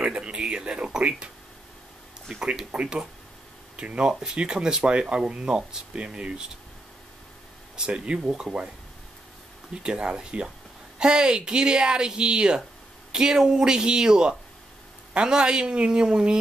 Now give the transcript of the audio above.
To me, you little creep. You creepy creeper. Do not, if you come this way, I will not be amused. I said, you walk away. You get out of here. Hey, get out of here. Get out of here. I'm not even.